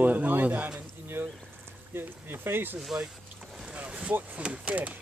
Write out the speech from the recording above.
Line down and your face is like a foot from the fish.